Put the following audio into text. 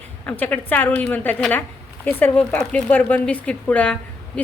आमच्याकडे चारोळी म्हणतात ह्याला. हे सर्व आपले बर्बन बिस्किट पुडा.